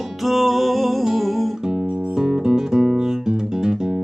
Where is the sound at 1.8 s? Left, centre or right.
Right.